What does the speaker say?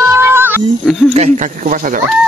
Kai, kaki ko basa jao.